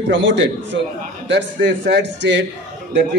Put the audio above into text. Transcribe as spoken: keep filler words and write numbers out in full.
Promoted. So that's the sad state that we.